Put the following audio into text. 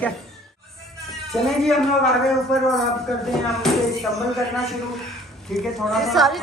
चलें जी, हम लोग आ गए ऊपर और अब करते हैं हम इसे असेंबल करना शुरू, ठीक है। थोड़ा सा।